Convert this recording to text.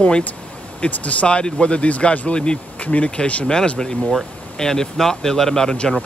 Point, it's decided whether these guys really need communication management anymore, and if not, they let them out in general.